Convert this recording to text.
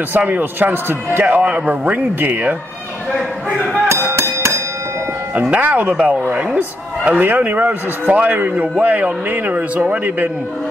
Samuel's chance to get out of a ring gear. And now the bell rings, and Leonie Rose is firing away on Nina, who's already been